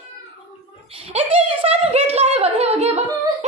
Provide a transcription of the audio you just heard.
ए, ते सानू घेतला आहे बघ, हे बघ, हे बघ.